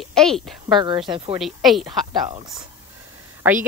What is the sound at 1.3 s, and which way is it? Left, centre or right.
Speech, centre.